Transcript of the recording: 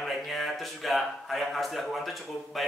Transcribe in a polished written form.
Lainnya. Terus juga hal yang harus dilakukan tuh cukup banyak.